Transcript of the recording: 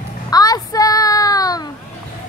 Awesome!